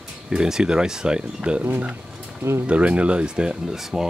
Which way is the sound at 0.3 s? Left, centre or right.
Centre.